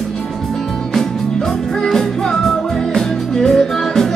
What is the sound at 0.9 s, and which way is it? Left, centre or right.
Music, centre.